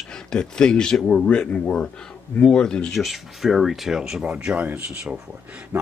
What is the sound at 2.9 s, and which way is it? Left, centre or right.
Speech, centre.